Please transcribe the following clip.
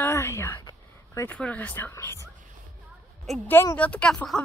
Ja, ik weet voor de rest ook niet. Ik denk dat ik even ga.